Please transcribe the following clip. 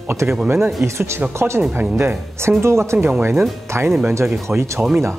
어떻게 보면은 이 수치가 커지는 편인데, 생두 같은 경우에는 닿이는 면적이 거의 점이나